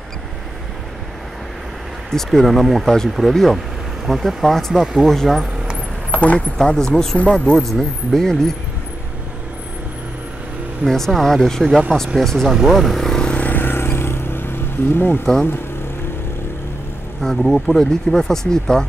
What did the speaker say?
Esperando a montagem por ali, ó, com até partes da torre já conectadas nos chumbadores, né? Bem ali nessa área. Chegar com as peças agora e ir montando a grua por ali, que vai facilitar.